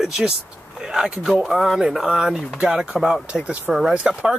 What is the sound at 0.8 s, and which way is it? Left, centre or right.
Speech, centre.